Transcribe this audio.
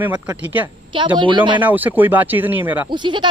मत कर, ठीक है? क्या जब बोलो मैं ना, उससे कोई बातचीत नहीं है मेरा। उसी से।